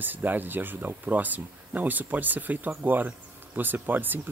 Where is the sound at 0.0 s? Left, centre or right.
Right.